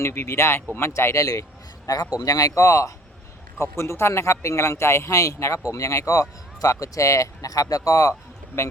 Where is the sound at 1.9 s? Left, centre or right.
Left.